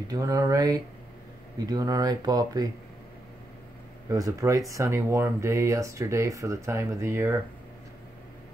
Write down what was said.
You doing all right? You doing all right, Poppy? It was a bright, sunny, warm day yesterday for the time of the year.